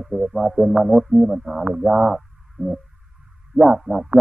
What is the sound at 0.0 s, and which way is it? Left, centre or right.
Speech, centre.